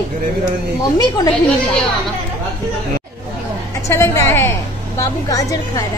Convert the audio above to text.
Mummy को नहीं मिला। अच्छा लग रहा है, बाबू गाजर खा रहा।